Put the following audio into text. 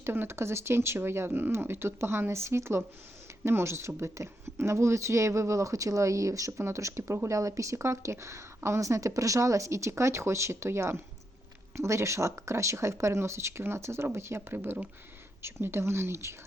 Вона така застенчива, я, ну, і тут погане світло, не можу зробити. На вулицю я її вивела, хотіла її, щоб вона трошки прогуляла пісікаки, а вона, знаєте, прижалась і тікать хоче, то я вирішила, краще хай в переносочки вона це зробить, я приберу, щоб ніде вона не ділась.